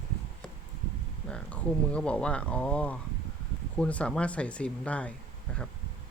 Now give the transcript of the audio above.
คู่มือก็บอกว่า อ๋อ คุณสามารถใส่ซิมได้นะครับ